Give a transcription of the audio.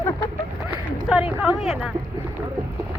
Sorry, भाऊ आहे ना.